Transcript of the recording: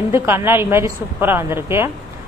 வந்து கண்ணாடி மாதிரி சூப்பராக வந்திருக்கு.